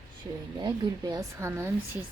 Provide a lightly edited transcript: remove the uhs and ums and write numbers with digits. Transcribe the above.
Şöyle Gülbeyaz Hanım siz.